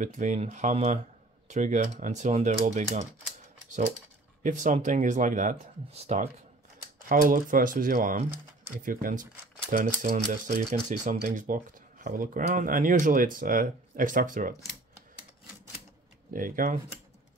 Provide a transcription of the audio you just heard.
Between hammer, trigger and cylinder will be gone. So if something is like that, stuck, have a look first with your arm, if you can turn the cylinder so you can see something's blocked. Have a look around, and usually it's extractor rod. There you go.